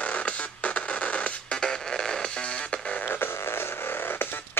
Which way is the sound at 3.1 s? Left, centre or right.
Left.